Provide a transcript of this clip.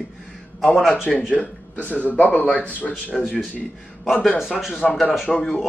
I want to change it. This is a double light switch, as you see, but the instructions I'm gonna show you.